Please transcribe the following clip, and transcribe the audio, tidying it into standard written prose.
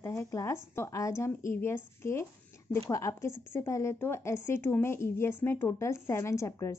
है क्लास। तो आज हम EVS के देखो, आपके सबसे पहले तो SA2 में EVS में टोटल 7 चैप्टर्स।